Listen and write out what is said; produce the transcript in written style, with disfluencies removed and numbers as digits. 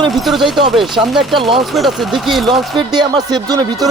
ভিতরে যাইতে হবে। সামনে একটা লঞ্চ প্যাড আছে, দেখি লঞ্চ প্যাড দিয়ে আমার সেফ জোনের ভিতরে।